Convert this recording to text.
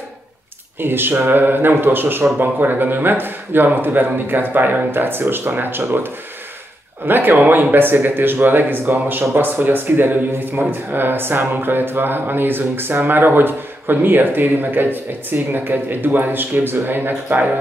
És nem utolsó sorban kolléganőmet, Gyarmati Veronikát, pályaorientációs tanácsadót. Nekem a mai beszélgetésből a legizgalmasabb az, hogy az kiderüljön itt majd számunkra, illetve a nézőink számára, hogy miért éri meg egy cégnek, egy duális képzőhelynek pálya